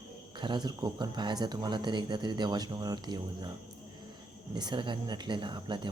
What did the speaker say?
खरा जर कोकण पाहायचा तुम्हाला तर एकदा तरी देवाच्या डोंगरावरती येऊन जा. निसर्गाने नटलेला आपला.